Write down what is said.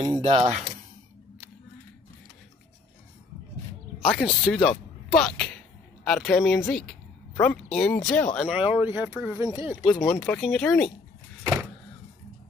And I can sue the fuck out of Tammy and Zeke from in jail. And I already have proof of intent with one fucking attorney.